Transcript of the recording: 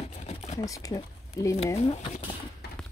Presque les mêmes.